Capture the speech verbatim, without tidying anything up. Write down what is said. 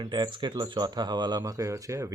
X કેટલો? ચોથા હવાલામાં કયો છે?